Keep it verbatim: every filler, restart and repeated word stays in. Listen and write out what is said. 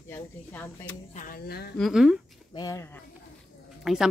Yang di samping sana Mm-mm. merah. Yang